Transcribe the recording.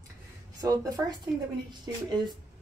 So the first thing that we need to do is